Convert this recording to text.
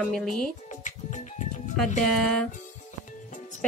Family. Ada.